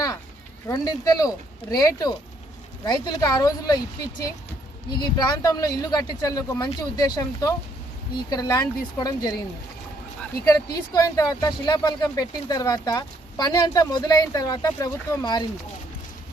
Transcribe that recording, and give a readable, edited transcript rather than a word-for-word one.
రెండింతలు రేటు రైతులకు ఆ రోజుల్లో ఇప్పించి ఈ ప్రాంతంలో ఇల్లు కట్టించాలని ఒక మంచి ఉద్దేశంతో ఇక్కడ ల్యాండ్ తీసుకోవడం జరిగింది. ఇక్కడ తీసుకున్న తర్వాత శిలాఫలకం పెట్టిన తర్వాత పని అంతా మొదలైన తర్వాత ప్రభుత్వం మారింది.